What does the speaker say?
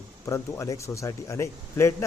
પરંતુ અનેક સોસાયટી અને ફ્લેટના.